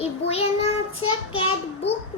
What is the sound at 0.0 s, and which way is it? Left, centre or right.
Child singing, centre.